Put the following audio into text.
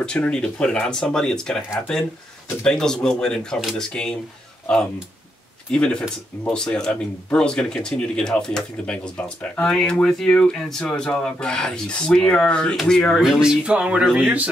Opportunity to put it on somebody, it's going to happen. The Bengals will win and cover this game. Even if it's mostly, I mean, Burrow's going to continue to get healthy. I think the Bengals bounce back. I am with you, and so is All Out Broncos. God, he's smart. We are He is really, following whatever you say.